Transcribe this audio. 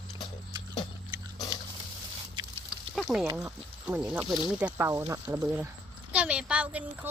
จักแม่หยังเนาะมื้อนี้เนาะเพิ่นมีแต่เป่าเนาะระเบิดเนาะ ก็ไม่เป่ากันโค